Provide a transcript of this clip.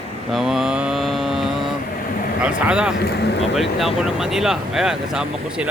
Sa mga kalsada. Mabalik na ako ng Manila. Kaya kasama ko sila.